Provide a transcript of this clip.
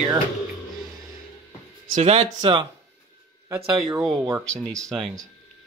Here. So that's how your oil works in these things.